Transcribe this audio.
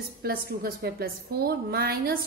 Plus 2 का square plus 4 minus.